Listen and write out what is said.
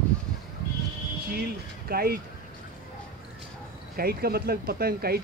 चील, kite, kite का मतलब पतंग, काइट।